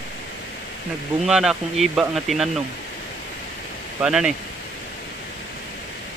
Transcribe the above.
Nagbunga na akong iba nga tinanom. Paano ni?